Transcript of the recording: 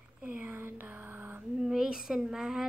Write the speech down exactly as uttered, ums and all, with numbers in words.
And uh, Mason Mad.